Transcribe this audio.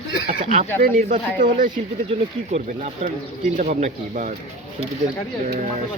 আচ্ছা, আপনি নির্বাচিত হলে শিল্পীদের জন্য কি করবেন? আপনার চিন্তা ভাবনা কি বা শিল্পীদের?